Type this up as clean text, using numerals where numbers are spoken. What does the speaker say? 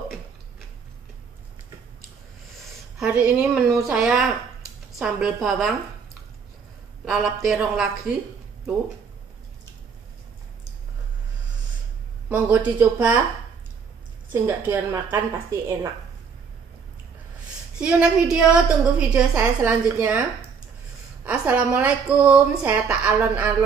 Hari ini menu saya sambal bawang, lalap terong lagi tuh. Monggo dicoba, sing nggak doyan makan pasti enak. See you next video, tunggu video saya selanjutnya. Assalamualaikum, saya tak alon-alon.